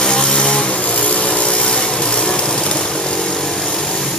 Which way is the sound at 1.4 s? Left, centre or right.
Left.